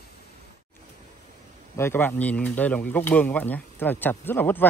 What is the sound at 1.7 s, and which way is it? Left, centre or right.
Speech, centre.